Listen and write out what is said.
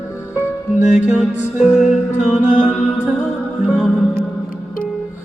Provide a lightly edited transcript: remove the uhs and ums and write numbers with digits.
내 곁을 떠난다면.